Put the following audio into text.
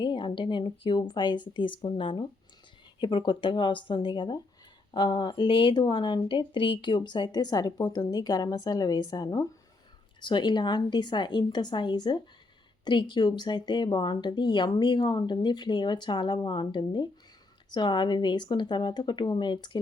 అంటే నేను cube wise తీసుకున్నాను. ఇప్పుడు కొత్తగా వస్తుంది కదా. లేదు అని అంటే 3 క్యూబ్స్ అయితే సరిపోతుంది. గరం మసాలా వేసాను. సో ఇలాంటి ఇంత సైజు 3 క్యూబ్స్ అయితే బాగుంటుంది, యమ్మీగా ఉంటుంది, ఫ్లేవర్ చాలా బాగుంటుంది. సో అవి వేసుకున్న తర్వాత ఒక 2 మినిట్స్కి.